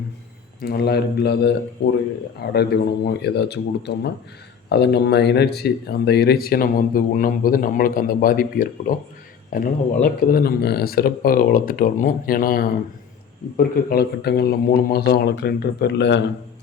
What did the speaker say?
நல்லா இல்லாத ஒரு அடர் தீவனமோ ஏதாச்சும் கொடுத்தோம்னா அதை நம்ம அந்த இறைச்சியை நம்ம வந்து உண்ணும் போது நம்மளுக்கு அந்த பாதிப்பு ஏற்படும். அதனால் வளர்க்குறத நம்ம சிறப்பாக வளர்த்துட்டு வரணும். ஏன்னா இப்போ இருக்க காலகட்டங்களில் 3 மாதம் வளர்க்குறேன்ற பேரில்.